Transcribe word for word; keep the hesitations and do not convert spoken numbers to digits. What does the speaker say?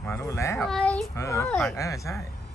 มานู่นแล้ว เออรถไฟเออใช่